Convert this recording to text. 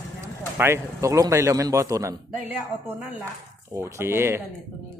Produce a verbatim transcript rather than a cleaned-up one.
ไปตกลงได้แล้วแม่นบ่ตัวนั้น ได้แล้วเอาตัวนั่นละ โอเค เอาตัวนี้ละนี่ตัวนี้